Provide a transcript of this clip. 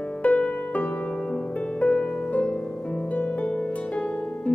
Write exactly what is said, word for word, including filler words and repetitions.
(no speech)